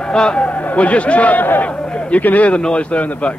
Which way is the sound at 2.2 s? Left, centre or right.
Left.